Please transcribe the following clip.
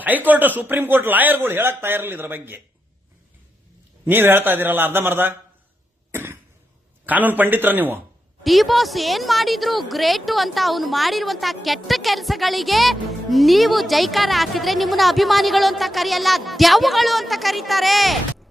High court, supreme court ಲಾಯರ್ಗಳು ಹೇಳಕ್ ತಯಾರಿಲ್ಲ ಇದ್ರ ಬಗ್ಗೆ. ನೀವು ಹೇಳ್ತಾ ಇದೀರಲ್ಲ ಅರ್ಧಂಬರ್ಧ ಕಾನೂನು ಪಂಡಿತರ ನೀವು. ಡಿ ಬಾಸ್ ಏನ್ ಮಾಡಿದ್ರು ಗ್ರೇಟು ಅಂತ ಅವನು ಮಾಡಿರುವಂತಹ ಕೆಟ್ಟ ಕೆಲಸಗಳಿಗೆ ನೀವು ಜೈಕಾರ ಹಾಕಿದ್ರೆ ನಿಮ್ಮನ್ನ ಅಭಿಮಾನಿಗಳು ಅಂತ ಕರೆಯಲ್ಲ, ದೆವ್ವಗಳು ಅಂತ ಕರೀತಾರೆ.